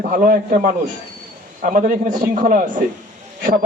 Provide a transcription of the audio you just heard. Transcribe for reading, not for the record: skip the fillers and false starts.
ভালো একটা মানুষ, আমাদের এখানে শৃঙ্খলা আছে, সবাই।